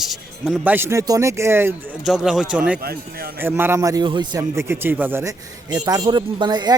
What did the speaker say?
মানে 22 নয় তো অনেক ঝগড়া হয়েছে, অনেক মারামারিও হয়েছে, আমি দেখেছি এই বাজারে। তারপরে মানে।